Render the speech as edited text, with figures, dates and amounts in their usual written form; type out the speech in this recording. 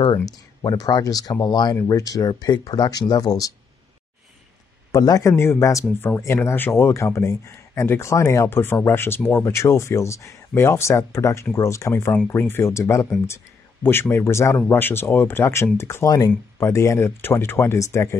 When the projects come online and reach their peak production levels. But lack of new investment from international oil company and declining output from Russia's more mature fields may offset production growth coming from greenfield development, which may result in Russia's oil production declining by the end of 2020's decade.